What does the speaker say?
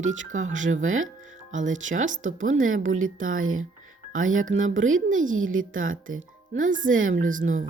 Річках живе, але часто по небу літає. А як набридне їй літати, на землю знову.